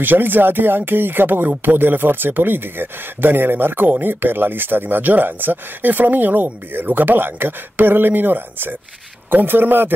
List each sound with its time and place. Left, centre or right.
0.0 s a man's voice: right